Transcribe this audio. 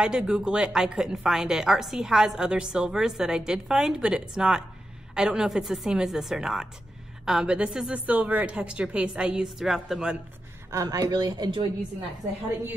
To Google it, I couldn't find it. Artcy has other silvers that I did find, but it's not, I don't know if it's the same as this or not. But this is the silver texture paste I used throughout the month. I really enjoyed using that because I hadn't used